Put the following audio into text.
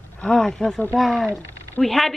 Oh, I feel so bad. We had to